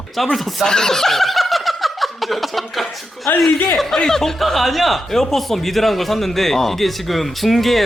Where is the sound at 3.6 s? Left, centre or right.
Centre.